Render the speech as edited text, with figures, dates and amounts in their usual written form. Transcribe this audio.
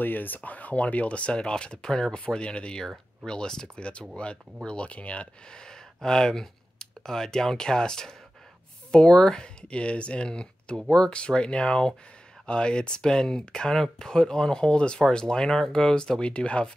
Is I want to be able to send it off to the printer before the end of the year. Realistically, that's what we're looking at. Downcast 4 is in the works right now. It's been kind of put on hold as far as line art goes, though we do have